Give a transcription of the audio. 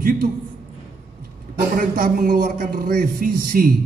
Begitu pemerintah mengeluarkan revisi.